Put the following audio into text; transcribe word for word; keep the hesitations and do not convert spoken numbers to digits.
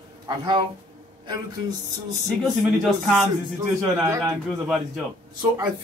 And how everything still seems Diego Simeone just calms the situation and, and goes about his job. So I.